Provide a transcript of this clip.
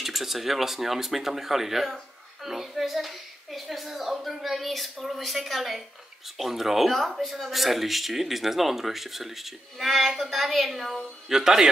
Přece, že vlastně, ale my jsme ji tam nechali, že? Jo. A my jsme se s Ondrou na ní spolu vysekali. S Ondrou? No, my se tam V sedlišti? Když neznal Ondru ještě v sedlišti. Ne, jako tady jednou. Jo, tady.